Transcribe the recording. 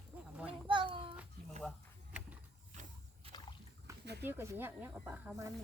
เอาบ่นี่ ชิมมึงบ่ มาติ้วก็สิยังเอาปลาขาวมัน